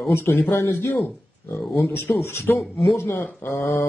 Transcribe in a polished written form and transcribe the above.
Он что, неправильно сделал? Что можно